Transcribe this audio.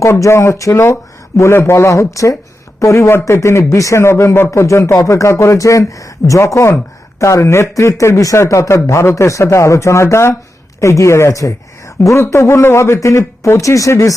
সংকটজনক ছিল বলে বলা হচ্ছে। পরিবর্তে তিনি 20শে নভেম্বর পর্যন্ত অপেক্ষা করেছেন, যখন তার নেতৃত্বের বিষয়টা অর্থাৎ ভারতের সাথে আলোচনাটা এগিয়ে গেছে। গুরুত্বপূর্ণভাবে তিনি 25শে।